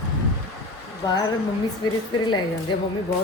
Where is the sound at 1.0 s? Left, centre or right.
Centre.